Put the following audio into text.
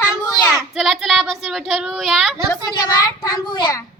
थांबूया. चला चला, आपण सर्व ठरवूया. लोकसंख्या वाढ थांबूया.